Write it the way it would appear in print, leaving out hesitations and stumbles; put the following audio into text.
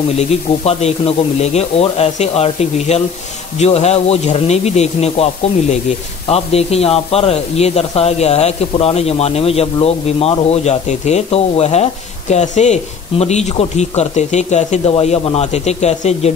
मिलेगी, गुफा देखने को मिलेगी और ऐसे आर्टिफिशियल जो है वो झरने भी देखने को आपको मिलेंगे। आप देखें यहाँ पर ये दर्शाया गया है कि पुराने ज़माने में जब लोग बीमार हो जाते थे तो वह कैसे मरीज को ठीक करते थे, कैसे दवाइयाँ बनाते थे, कैसे।